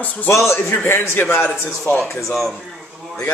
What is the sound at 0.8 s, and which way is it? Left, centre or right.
Speech, left.